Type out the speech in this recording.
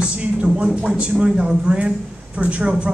Received a $1.2 million grant for a trail project.